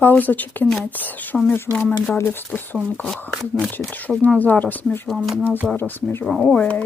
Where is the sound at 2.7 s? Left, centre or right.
Centre.